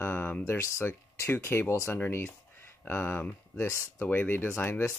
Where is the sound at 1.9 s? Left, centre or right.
Left.